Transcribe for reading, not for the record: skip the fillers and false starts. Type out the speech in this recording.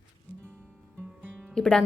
ఇప్పుడు.